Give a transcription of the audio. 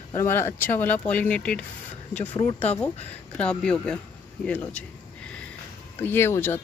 और हमारा अच्छा वाला पॉलिनेटेड जो फ्रूट था वो ख़राब भी हो गया। ये लो जी, तो ये हो जाता।